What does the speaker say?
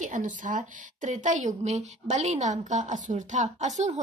के अनुसार त्रेता युग में बलि नाम का असुर था। असुर।